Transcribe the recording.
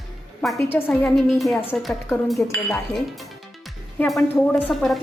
वाटीच्या साह्याने मी हे असं कट करून घेतलेलं आहे. हे आपण थोडंसं परत.